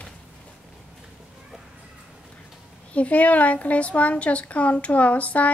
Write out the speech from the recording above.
If you like this one, just come to our site.